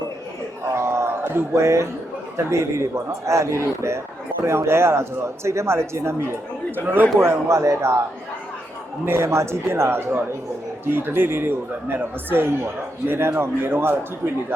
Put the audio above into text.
အလှူပွဲဓလေ့လေးတွေပေါ့နော်အဲ့အလေးတွေကိုလည်းပေါ်လွင်အောင်ရိုက်ရတာဆိုတော့စိတ်ထဲမှာလည်းကျေနပ်မိတယ်ကျွန်တော်တို့ကိုယ်တိုင်ကလည်းဒါနယ်မှာကြီးပြင်းလာတာဆိုတော့လေဟိုဒီဓလေ့လေးတွေကိုလည်းနဲ့တော့မစိမ်းဘူးပေါ့နော်အမြဲတမ်းတော့ငယ်တုန်းကတော့ထိတွေ့နေကြ။